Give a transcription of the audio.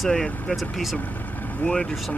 That's a piece of wood or some